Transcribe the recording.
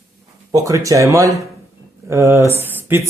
Покриття емаль під.